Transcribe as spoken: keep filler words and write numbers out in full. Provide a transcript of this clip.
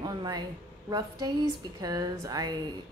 On my rough days because I